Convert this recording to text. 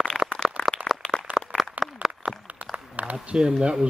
Tim, that was